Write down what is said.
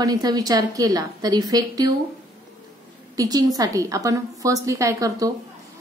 इथं विचार केला तर इफेक्टिव्ह टीचिंगसाठी आपण फर्स्टली काय करतो?